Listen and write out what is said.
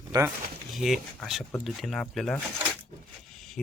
आता हे अशा पद्धतीनं आपल्याला.